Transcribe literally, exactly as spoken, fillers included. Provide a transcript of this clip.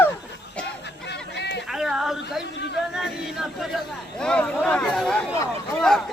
அவரு கை பிடிச்சிட்டானா நீ நான் பெரிய.